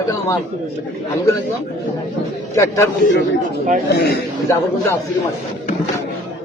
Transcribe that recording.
আমার আমি কেন একদম চারটার মধ্যে জাফরগঞ্জ আসছি মাছ।